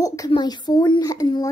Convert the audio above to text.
Broke my phone in London.